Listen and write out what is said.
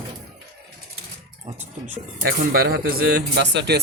এখন বাইরের হাতে যে বাচ্চাটি।